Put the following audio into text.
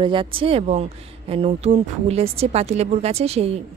যাচ্ছে এবং নতুন ফুল এসছে পাতিলেবুর গাছে, সেই।